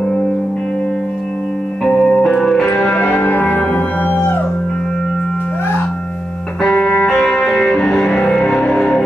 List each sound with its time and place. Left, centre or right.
1.9 s music: centre
2.9 s music: left
6.6 s music: centre